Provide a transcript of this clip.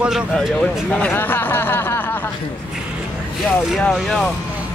Yo, yo, yo.